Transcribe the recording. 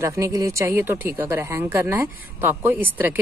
रखने के लिए चाहिए तो ठीक, अगर हैंग करना है तो आपको इस तरह के।